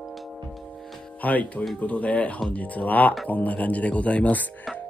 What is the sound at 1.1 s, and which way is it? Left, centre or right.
Speech, left.